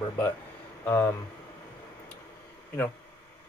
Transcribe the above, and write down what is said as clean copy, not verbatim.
But, you know,